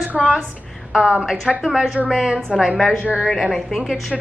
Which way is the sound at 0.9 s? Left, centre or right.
Centre.